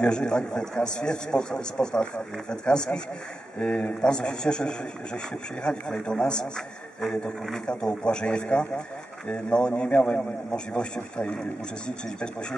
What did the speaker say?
Młodzieży, tak, w wędkarstwie, w sportach wędkarskich. Bardzo się cieszę, żeście przyjechali tutaj do nas, do Kórnika, do Błażejewka. No, nie miałem możliwości tutaj uczestniczyć bezpośrednio.